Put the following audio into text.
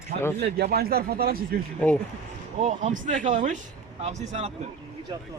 Millet, yabancılar fotoğraf çekiyor şimdi. Oh. O hamsi de yakalamış. Hamsiyi sen attın.